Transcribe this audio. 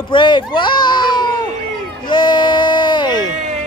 Brave! Wow! Yay!